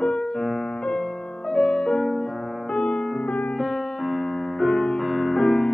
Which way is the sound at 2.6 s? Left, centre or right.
Left.